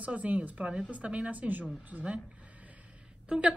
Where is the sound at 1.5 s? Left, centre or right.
Right.